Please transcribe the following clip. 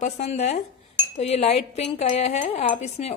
पसंद है। तो ये लाइट पिंक आया है, आप इसमें।